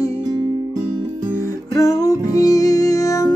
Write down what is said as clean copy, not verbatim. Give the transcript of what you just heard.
เราเพียง